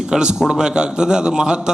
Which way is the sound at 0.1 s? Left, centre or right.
Centre.